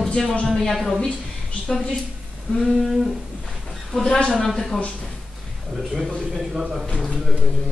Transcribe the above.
Gdzie możemy jak robić, że to gdzieś podraża nam te koszty. Ale czy my po tych 5 latach ten budynek będziemy